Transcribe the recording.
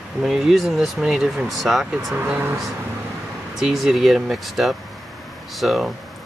When you're using this many different sockets and things, it's easy to get them mixed up. So